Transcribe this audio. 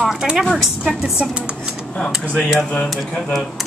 I never expected something like this. Oh, because they have the.